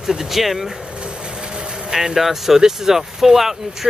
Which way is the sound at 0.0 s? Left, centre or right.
Centre.